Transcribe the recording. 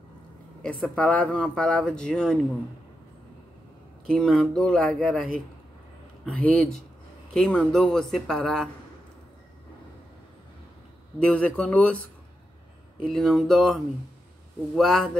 Essa palavra é uma palavra de ânimo. Quem mandou largar a rede? Quem mandou você parar? Deus é conosco. Ele não dorme. O guarda.